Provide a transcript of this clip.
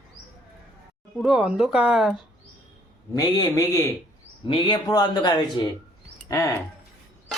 পুরো অন্ধকার। মেঘে মেঘে মেঘে পুরো অন্ধকার হয়েছে। হ্যাঁ।